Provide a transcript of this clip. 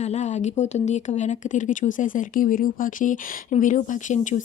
అలా ఆగిపోతుంది. ఇక వెనక్కి తిరిగి చూసేసరికి విరూపాక్షిని చూసి.